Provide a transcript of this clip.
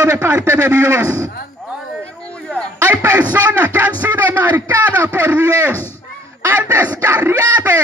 De parte de Dios. Hay personas que han sido marcadas por Dios. Han descarriado.